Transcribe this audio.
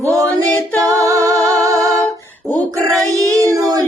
Вони так Україну.